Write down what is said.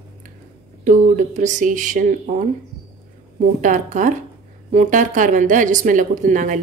To depreciation on motor car. Motor car வந்து அட்ஜஸ்ட்மெண்ட்டில் கொடுத்துருந்தாங்க.